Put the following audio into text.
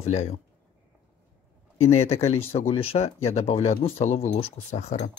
И на это количество гуляша я добавлю 1 столовую ложку сахара.